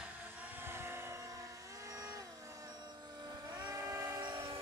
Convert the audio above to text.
(no speech)